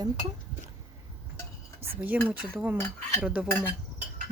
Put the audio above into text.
В своєму чудовому родовому.